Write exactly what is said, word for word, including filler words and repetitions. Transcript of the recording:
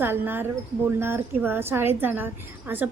चालणार, बोलणार किंवा शाळेत जाणार अशा.